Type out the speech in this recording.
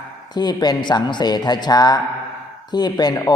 ที่เป็นสังเสทชะ ที่เป็น